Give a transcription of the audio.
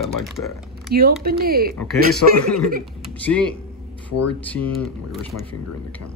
I like that. You opened it. Okay, so see, 14. Wait, where's my finger in the camera?